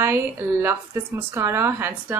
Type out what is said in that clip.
I love this mascara, hands down.